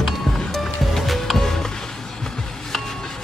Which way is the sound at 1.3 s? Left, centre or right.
Centre.